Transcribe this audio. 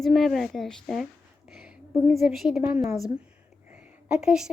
Merhaba arkadaşlar. Bugün size bir şey demem lazım. Arkadaşlar.